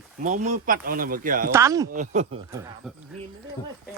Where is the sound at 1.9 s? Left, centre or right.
Centre.